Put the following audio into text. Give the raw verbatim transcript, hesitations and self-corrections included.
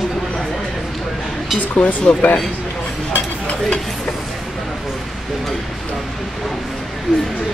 It's cool, it's a little fat.